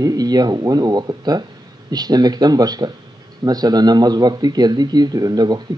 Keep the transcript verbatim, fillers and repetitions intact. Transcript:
İyyahu onu o vakitte işlemekten başka. Mesela namaz vakti geldi girdi, önde vakti.